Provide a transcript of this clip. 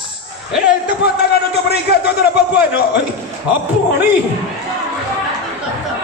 Eh, tepuk tangan untuk mereka, tuan-tuan dan puan-puan. Oh, apa ni?